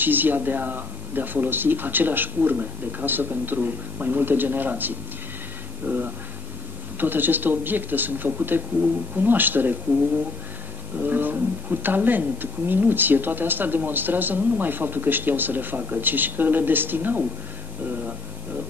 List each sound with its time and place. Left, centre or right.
0.0 s speech: right
11.0 s speech: right